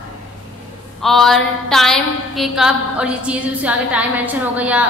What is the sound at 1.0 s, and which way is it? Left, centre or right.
A woman's voice, centre.